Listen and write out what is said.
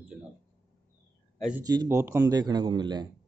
ऐसी चीज़ बहुत कम देखने को मिले।